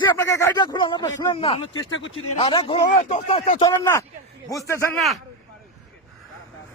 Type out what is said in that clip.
আপনাকে গাড়িটা ঘুরান, আপনি শুনেন না। চেষ্টা করছি। আরে ঘুরানো তো আস্তে আস্তে চলেন না, বুঝতেছেন না।